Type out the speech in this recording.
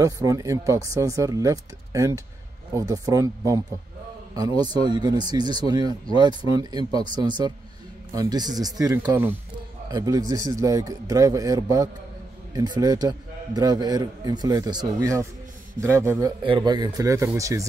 Left front impact sensor, left end of the front bumper. And also you're going to see this one here, right front impact sensor, and this is the steering column. I believe this is like driver airbag inflator, driver air inflator. So we have driver airbag inflator, which is